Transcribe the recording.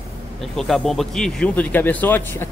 A gente colocar a bomba aqui, junta de cabeçote.